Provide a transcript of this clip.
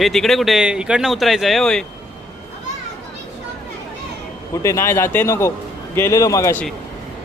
हे तिकडे कुठे? इकडनं उतरायचं आहे होय. कुठे नाही जाते, नको, गेलेलो मगाशी.